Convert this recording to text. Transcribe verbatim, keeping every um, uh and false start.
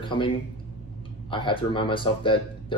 Coming, I have to remind myself that there